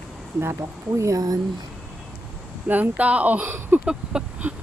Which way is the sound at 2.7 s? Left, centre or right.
Centre.